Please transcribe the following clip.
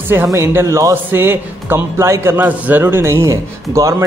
से हमें Indian law से कंप्लाई करना ज़रूरी नहीं है। गवर्नमेंट।